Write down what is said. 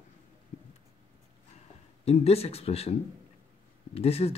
In this expression, this is